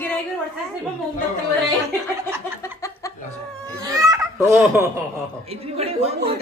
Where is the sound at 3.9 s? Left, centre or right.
Centre.